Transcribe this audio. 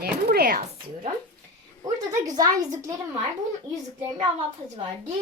Buraya asıyorum. Burada da güzel yüzüklerim var. Bu yüzüklerin bir avantajı var.